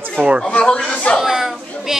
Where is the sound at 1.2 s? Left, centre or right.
Centre.